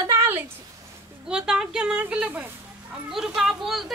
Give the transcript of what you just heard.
गोदा लै छी, गोदा केना के लेबै? आ बुढ़बा बोलतै।